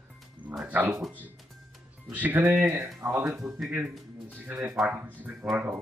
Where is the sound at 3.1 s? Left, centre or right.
Centre.